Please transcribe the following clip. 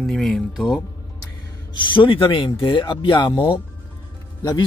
Ingrandimento, solitamente abbiamo la